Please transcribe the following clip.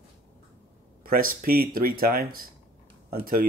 Press P 3 times until you